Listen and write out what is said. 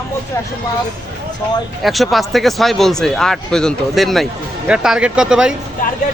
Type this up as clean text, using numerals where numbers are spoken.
105 থেকে 6 বলছে, 8 পর্যন্ত দেন নাই। এটা টার্গেট কত ভাই? টার্গেট।